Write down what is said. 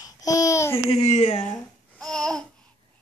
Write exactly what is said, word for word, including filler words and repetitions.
Yeah.